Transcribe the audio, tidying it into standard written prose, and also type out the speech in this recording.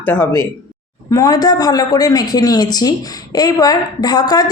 হবে। ময়দা ভালো করে মেখে নিয়েছি। এইবার ঢাকা।